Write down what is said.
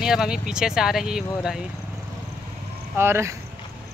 और मम्मी पीछे से आ रही, वो रही। और।